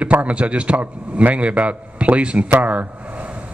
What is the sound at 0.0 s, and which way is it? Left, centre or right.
A man's voice, right.